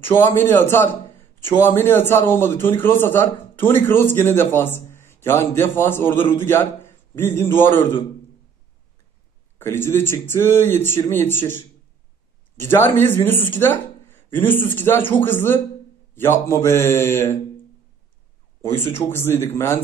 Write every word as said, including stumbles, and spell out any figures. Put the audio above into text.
Tchouameni atar. Tchouameni atar, olmadı. Toni Kroos atar. Toni Kroos gene defans. Yani defans orada Rudiger bildiğin duvar ördü. Kaleci de çıktı. Yetişir mi? Yetişir. Gider miyiz? Vinicius gider. Vinicius gider. Çok hızlı. Yapma be. Oysa çok hızlıydık. Mendy.